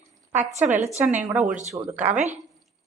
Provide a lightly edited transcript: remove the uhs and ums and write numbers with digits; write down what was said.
പച്ച വെളിച്ചെണ്ണയും കൂടെ ഒഴിച്ചു കൊടുക്കാവേ.